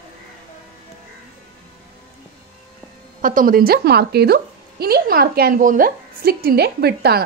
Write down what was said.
19 inch mark ചെയ്തു. ഇനി mark ചെയ്യാൻ പോകുന്നത് സ്ലിറ്റിന്റെ വിഡ്ത്താണ്.